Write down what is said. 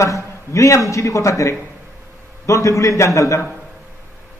Tax ñu yem ci di ko tagg rek, donte du leen jàngal dara.